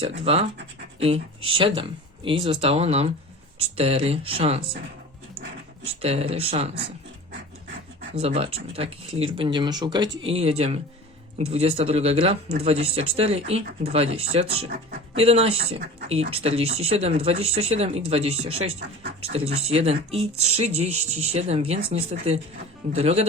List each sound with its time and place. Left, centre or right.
0.9 s speech: right
5.8 s speech: right
8.1 s speech: right